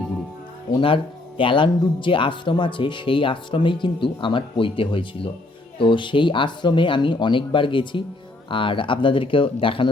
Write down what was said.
গুরু। ওনার তেলান্ডুর যে আশ্রম আছে সেই আশ্রমেই কিন্তু আমার পৈতে হয়েছিল। তো সেই আশ্রমে আমি অনেকবার গেছি আর আপনাদেরকেও দেখানোর।